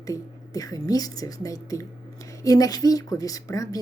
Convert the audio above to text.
Тихе місце знайти і на хвільку від справ.